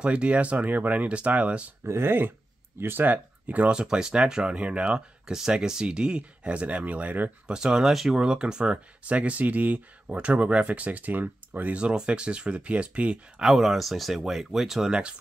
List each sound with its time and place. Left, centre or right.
0.0 s speech: centre
1.8 s speech: right
7.5 s speech: centre; by 11.7 s right
11.7 s speech: centre
13.4 s speech: centre